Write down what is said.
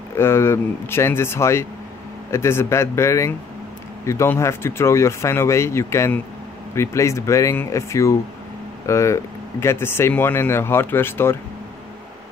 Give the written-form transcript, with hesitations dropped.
Chance is high it is a bad bearing. You don't have to throw your fan away. You can replace the bearing if you get the same one in a hardware store.